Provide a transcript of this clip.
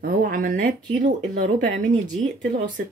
اهو عملناه بكيلو الا ربع من الدقيق، طلعوا.